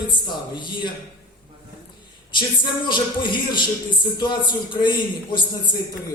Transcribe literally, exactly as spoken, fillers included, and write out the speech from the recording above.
Підстави? Є. Чи це може погіршити ситуацію в країні ось на цей період?